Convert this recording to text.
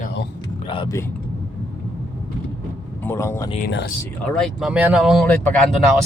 Oh, grabe. Mulang kanina si. Alright, mamaya na lang ulit pag ando na ako.